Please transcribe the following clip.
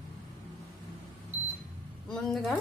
ముందుగా